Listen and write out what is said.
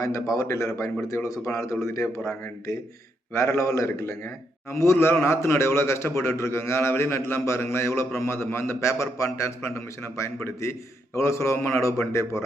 இந்த பவர் டில்லரை பயன்படுத்தி எவ்வளோ சூப்பராக நாற்று உழுதுகிட்டே போகிறாங்கன்ட்டு வேறு லெவலில் இருக்குல்லங்க. நம்ம ஊரில் நாற்று நட எவ்வளோ கஷ்டப்பட்டுட்டு இருக்காங்க. ஆனால் வெளிநாட்டுலாம் பாருங்களேன், எவ்வளோ பிரமாதமாக இந்த பேப்பர் பான் டிரான்ஸ்பிளான்ட் மிஷினை பயன்படுத்தி எவ்வளோ சுலபமாக நடவு பண்ணிட்டே போகிறாங்க.